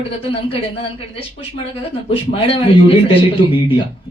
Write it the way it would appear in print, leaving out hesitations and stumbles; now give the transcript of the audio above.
ಇರುತ್ತೆ ನನ್ನ ಕಡೆಯಿಂದ. ಎಷ್ಟು ಪುಷ್ ಮಾಡೋಕ್ಕಾಗತ್ತೆ ನಾನು ಪುಷ್ ಮಾಡೇ. You didn't tell it to media.